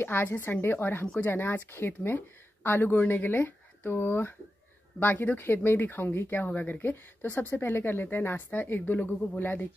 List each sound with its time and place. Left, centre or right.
0.0 s a woman's voice: left